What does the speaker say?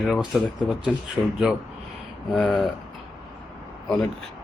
অবস্থা দেখতে পাচ্ছেন, সূর্য অনেক।